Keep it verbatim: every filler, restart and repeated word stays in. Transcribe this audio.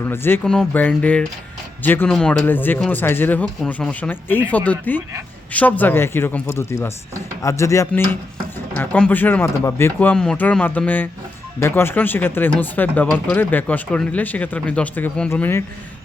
না। যে কোনো ব্র্যান্ডের, যে কোনো মডেলের, যে কোনো সাইজের হোক, কোনো সমস্যা নেই। এই পদ্ধতি সব জায়গায় একই রকম পদ্ধতি বাস। আর যদি আপনি কম্প্রেসরের মাধ্যমে বা ভ্যাকুয়াম মোটরের মাধ্যমে ব্যাকওয়াশ করেন, সেক্ষেত্রে হুস পাইপ ব্যবহার করে ব্যাকওয়াশ করে নিলে সেক্ষেত্রে আপনি দশ থেকে পনেরো মিনিট।